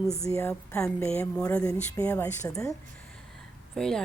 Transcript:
Kırmızıya, pembeye, mora dönüşmeye başladı. Böyle.